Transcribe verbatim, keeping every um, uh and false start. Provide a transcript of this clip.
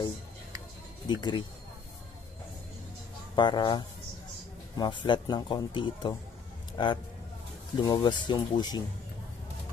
Degree para ma-flat ng konti ito at lumabas yung bushing.